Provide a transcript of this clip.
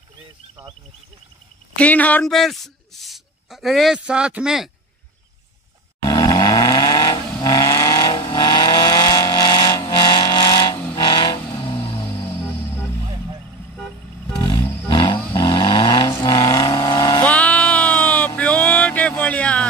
3 horn पे race साथ में। वाह ब्यूटीफुल यार।